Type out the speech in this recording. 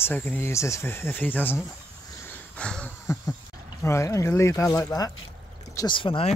So going to use this if he doesn't. Right, I'm going to leave that like that, just for now.